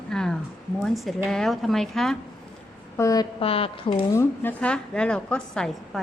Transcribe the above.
ม้วนเสร็จแล้วทำไมคะ เปิดปากถุงนะคะ แล้วเราก็ใส่เข้าไป